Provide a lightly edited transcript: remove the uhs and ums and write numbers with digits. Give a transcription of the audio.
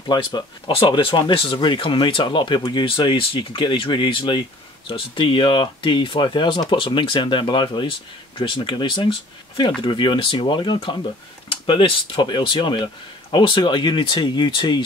Place, but I'll start with this one. This is a really common meter. A lot of people use these. You can get these really easily. So it's a DER DE5000. I put some links down below for these. Interested in looking at these things. I think I did a review on this thing a while ago. I can't remember. But this is probably LCR meter. I've also got a Unity UT.